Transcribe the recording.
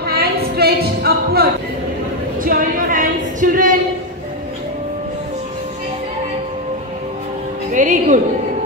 Hands stretched upward. Join your hands, children. Very good.